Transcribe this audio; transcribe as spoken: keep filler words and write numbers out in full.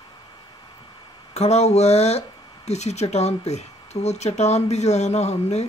खड़ा हुआ है किसी चट्टान पे, तो वो चट्टान भी जो है ना हमने।